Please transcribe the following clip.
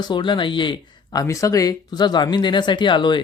सोडलं नाहीये. आम्ही सगळे तुझा जामीन देण्यासाठी आलोय.